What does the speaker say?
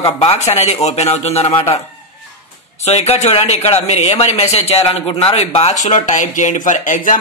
ఒక బాక్స్ అనేది ఓపెన్ అవుతుంది అనమాట. సో ఇక్కడ చూడండి, ఇక్కడ మీరు ఏమని మెసేజ్ చేయాలనుకుంటున్నారో ఈ బాక్స్ లో టైప్ చేయండి. For example.